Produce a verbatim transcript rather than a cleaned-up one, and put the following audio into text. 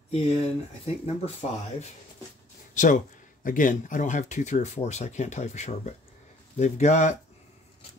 In, I think, number five. So again, I don't have two, three, or four, so I can't tell you for sure, but they've got